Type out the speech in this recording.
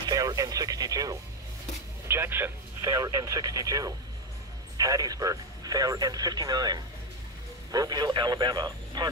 Fair and 62. Jackson, fair and 62. Hattiesburg, fair and 59. Mobile, Alabama,